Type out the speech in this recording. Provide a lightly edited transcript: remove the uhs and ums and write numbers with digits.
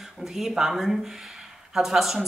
Und Hebammen hat fast schon